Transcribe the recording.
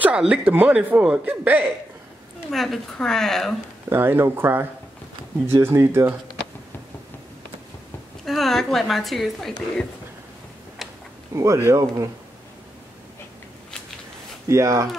Trying to lick the money for it. Get back. I'm about to cry. Nah, ain't no cry. You just need to. I can wipe my tears like this. Whatever. Yeah.